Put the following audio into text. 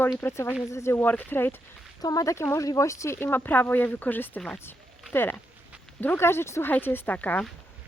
Woli pracować na zasadzie work trade, to ma takie możliwości i ma prawo je wykorzystywać. Tyle. Druga rzecz, słuchajcie, jest taka.